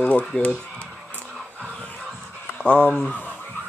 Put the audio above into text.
Look good.